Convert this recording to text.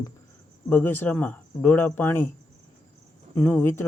બગસરામાં ડોળા પાણીનું વિતરણ.